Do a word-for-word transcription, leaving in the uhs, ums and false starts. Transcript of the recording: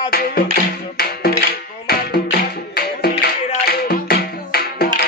గాజులు, పసుపు కుంకుమలు, చీరలు.